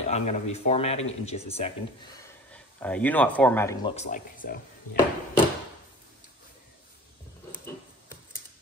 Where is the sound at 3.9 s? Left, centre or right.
Left.